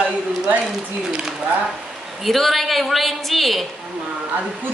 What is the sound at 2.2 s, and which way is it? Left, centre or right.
A woman's voice, centre.